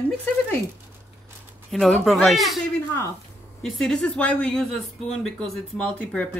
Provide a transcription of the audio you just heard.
Mix everything. You know, improvise. Why are you saving half? You see, this is why we use a spoon, because it's multi-purpose.